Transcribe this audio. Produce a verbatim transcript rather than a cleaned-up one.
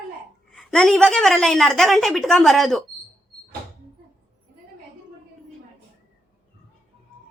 ನಾನು ಇವಾಗೇ ಬರಲ್ಲ, ಇನ್ನು ಅರ್ಧ ಗಂಟೆ ಬಿಟ್ಕೊಂಡ್ ಬರೋದು.